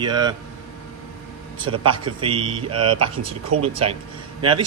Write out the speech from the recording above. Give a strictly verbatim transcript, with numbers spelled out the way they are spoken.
uh, to the back of the uh, back into the coolant tank. Now this